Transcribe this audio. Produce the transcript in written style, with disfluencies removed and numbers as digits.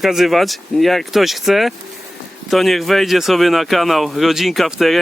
Pokazywać. Jak ktoś chce, to niech wejdzie sobie na kanał Rodzinka w terenie.